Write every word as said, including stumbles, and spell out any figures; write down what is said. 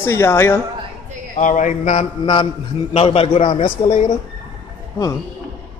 See y'all here. All right, now, now, now we about to go down the escalator. Huh.